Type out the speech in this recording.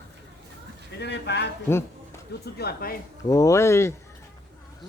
เป็นจังได๋ป๋า จุดสุดยอดไป โอ้ย